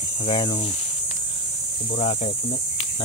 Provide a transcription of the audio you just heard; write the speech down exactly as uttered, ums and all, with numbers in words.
Kagaya nung sa Boracay,